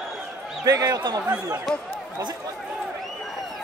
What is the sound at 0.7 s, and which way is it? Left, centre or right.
Speech, right.